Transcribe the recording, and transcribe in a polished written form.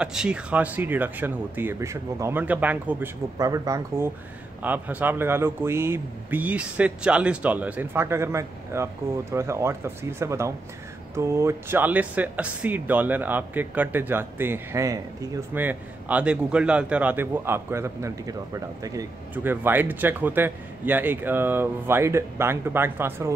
अच्छी खासी डिडक्शन होती है, बेशक वो गवर्नमेंट का बैंक हो, बेशक वो प्राइवेट बैंक हो, आप हिसाब लगा लो कोई 20 से 40 dollars. In fact अगर मैं आपको थोड़ा सा और तफसील से बताऊं तो 40 से 80 डॉलर आपके कट जाते हैं, ठीक है। उसमें आधे गूगल डालते हैं और आधे वो आपको as a penalty के तौर पर डालते हैं कि चूँकि वाइड चेक होता है या एक wide bank to bank transfer।